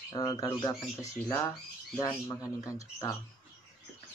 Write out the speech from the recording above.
Garuda Pancasila dan mengheningkan cipta.